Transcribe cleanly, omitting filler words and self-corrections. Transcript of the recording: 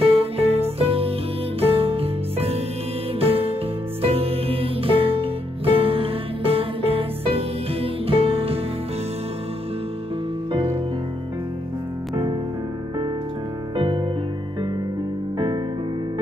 La, si, la, si, la, si, la, la, la, la, si, la.